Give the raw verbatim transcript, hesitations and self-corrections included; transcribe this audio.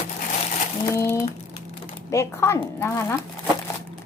มี เบคอนนะคะเนาะ